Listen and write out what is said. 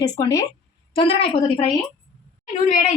చేసుకోండి, తొందరగా అయిపోతుంది ఫ్రై. నూనె వేడైంది.